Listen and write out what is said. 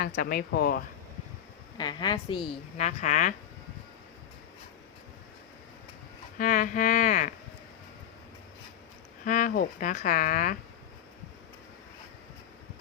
างจะไม่พอ 54นะคะ 55 56นะคะ